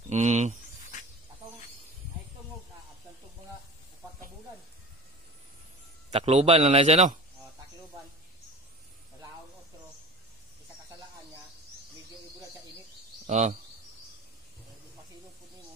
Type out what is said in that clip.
Katong ay tungog abtan tong mga 4 ka bulan. Takloban lang na siya, no? Oh, takloban. Malaon otro. Isa kasalaan niya, medyo ibula sa init. Oh. Pasilong pud nimo.